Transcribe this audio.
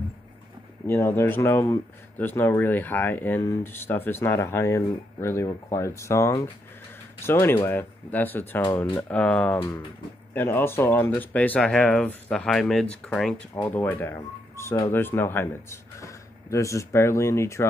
You know, there's no really high-end stuff. It's not a high-end really required song. So anyway, that's the tone. And also on this bass, I have the high mids cranked all the way down. So there's no high mids. There's just barely any treble.